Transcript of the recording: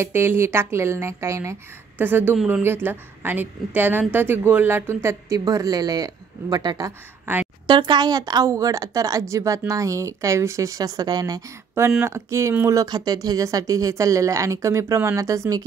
तेलही टाकलेलं नाही, काही नाही, तसं दुमडून घेतलं आणि त्यानंतर ती गोल लाटून त्यात ती भरलेलं आहे बटाटा. आणि तर काय ह्यात अवघड तर अजिबात नाही, काय विशेष असं काही नाही, पण की मुलं खातात ह्याच्यासाठी हे चाललेलं आहे. आणि कमी प्रमाणातच मी.